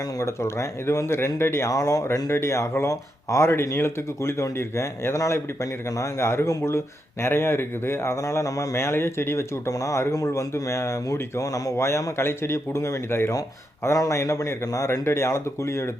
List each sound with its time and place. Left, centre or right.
0.2 s speech: left
1.7 s speech: left
2.3 s speech: left
3.4 s speech: left
8.1 s speech: left
11.9 s speech: left
13.9 s speech: left